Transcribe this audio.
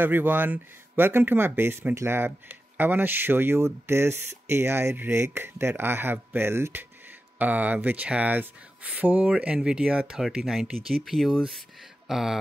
Everyone, welcome to my basement lab. I want to show you this AI rig that I have built, which has 4 NVIDIA 3090 GPUs,